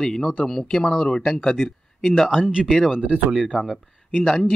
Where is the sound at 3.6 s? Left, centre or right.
Centre.